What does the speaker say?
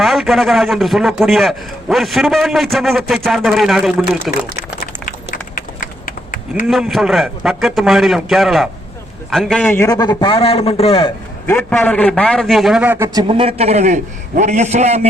பால் கனகராஜ் என்று சொல்லக்கூடிய ஒரு சிறுபான்மை சமூகத்தை சார்ந்தவரை நாங்கள் முன்னிறுத்துகிறோம். இன்னும் சொல்ற, பக்கத்து மாநிலம் கேரளா, அங்கேயே 20 பாராளுமன்ற வேட்பாளர்களை பாரதிய ஜனதா கட்சி முன்னிறுத்துகிறது. ஒரு இஸ்லாமிய.